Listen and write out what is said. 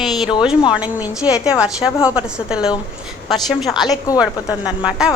ఈరోజు మార్నింగ్ నుంచి అయితే వర్షాభావ పరిస్థితులు, వర్షం చాలా ఎక్కువ పడిపోతుంది అనమాట.